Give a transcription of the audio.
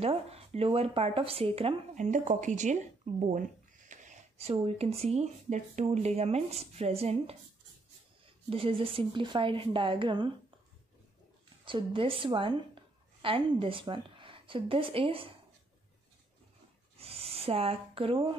The lower part of sacrum and the coccygeal bone. So you can see the two ligaments present. This is a simplified diagram. So this one and this one. So this is sacro.